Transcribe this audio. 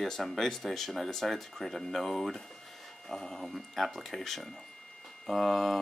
GSM base station, I decided to create a node application.